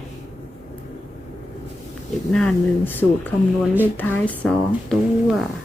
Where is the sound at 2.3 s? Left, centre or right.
Centre.